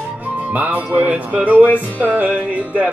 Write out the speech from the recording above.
My words but a whisper, you're deaf.